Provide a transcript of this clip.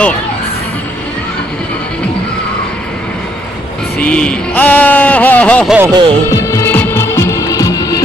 See. Oh!